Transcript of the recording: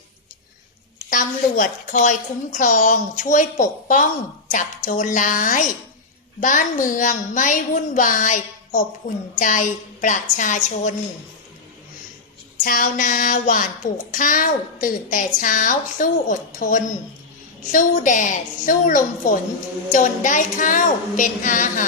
ตำรวจคอยคุ้มครองช่วยปกป้องจับโจรร้าย บ้านเมืองไม่วุ่นวายอบอุ่นใจประชาชน ชาวนาหว่านปลูกข้าวตื่นแต่เช้าสู้อดทน สู้แดดสู้ลมฝนจนได้ข้าวเป็นอาหาร